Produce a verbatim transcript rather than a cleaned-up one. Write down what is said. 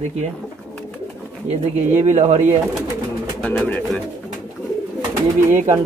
देखिए ये देखिए ये भी लाहौरी है, पंद्रह मिनट में। ये भी एक अंडा।